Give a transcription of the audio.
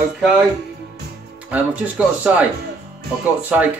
Okay, I've just got to say, I've got to take